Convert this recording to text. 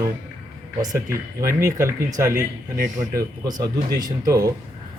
వసతి ఇవన్నీ కల్పించాలి అనేటువంటి ఒక సదుద్దేశంతో.